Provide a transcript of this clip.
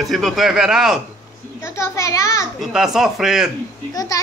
Esse doutor Everaldo. Doutor Everaldo. Tu tá sofrendo. Tu tá